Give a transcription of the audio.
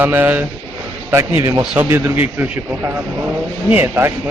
Tak, nie wiem, osobie drugiej, którą się kocha, albo nie, tak? No.